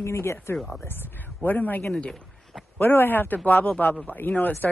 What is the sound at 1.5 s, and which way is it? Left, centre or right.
Speech, left.